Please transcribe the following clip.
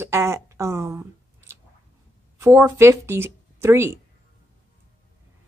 At 4:53.